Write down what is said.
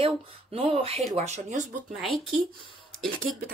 نوعه حلو عشان يظبط معاكي الكيك.